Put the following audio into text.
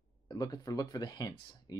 Look for the hints.